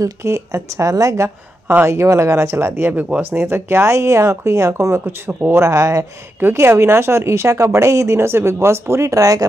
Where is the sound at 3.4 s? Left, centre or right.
Right.